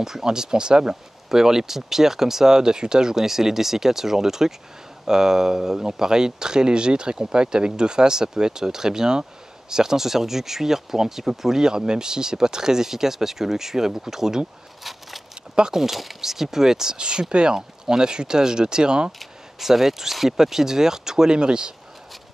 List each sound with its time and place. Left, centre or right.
0.0 s speech: centre
14.8 s a sound: centre
15.5 s speech: centre
19.1 s speech: centre